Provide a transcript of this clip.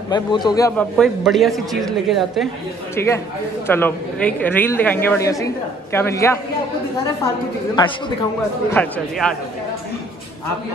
भाई बहुत हो गया, अब आपको एक बढ़िया सी चीज़ लेके जाते हैं, ठीक है। चलो एक रील दिखाएंगे बढ़िया सी। क्या मिल गया? आपको दिखा रहे फालतू चीज़ें, मैं आपको दिखाऊंगा। अच्छा जी, आ जाओ।